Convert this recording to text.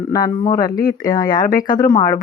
ನಮ್ಮೂರಲ್ಲಿ ಯಾರು ಬೇಕಾದರೂ ಮಾಡ್ಬೋದು.